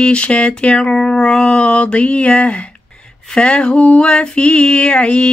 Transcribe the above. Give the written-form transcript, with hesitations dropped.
عيشة راضية فهو في.